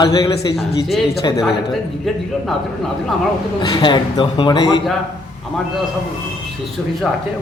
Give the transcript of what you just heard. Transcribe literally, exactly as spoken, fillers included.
কাজ হয়ে গেলে সেই হ্যাঁ, সে যখন ইচ্ছাই দেবে যেটা। দিলে দিল, না দিল না দিল, আমার অত কোনো একদম, মানে আমার যা আমার যা সব শিষ্য ফিষ্য আছে।